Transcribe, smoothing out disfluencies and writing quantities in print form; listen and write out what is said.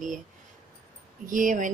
लिए। ये मैंने।